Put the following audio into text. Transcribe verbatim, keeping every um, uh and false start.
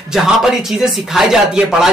जहां पर ये चीजें सिखाई जाती है, पढ़ाई।